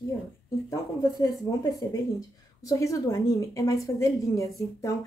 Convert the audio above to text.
Aqui, ó. Então, como vocês vão perceber, gente, o sorriso do anime é mais fazer linhas. Então,